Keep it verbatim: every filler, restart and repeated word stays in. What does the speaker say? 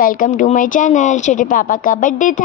Welcome to my channel. छोटे पापा का बर्थडे था।